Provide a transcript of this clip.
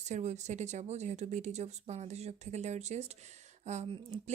ওয়েবসাইটে যাব, যেহেতু বিডি জবস বাংলাদেশের সব থেকে লার্জেস্ট।